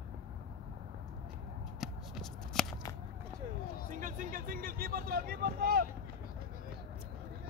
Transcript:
Single, single, single, keeper throw, keeper throw.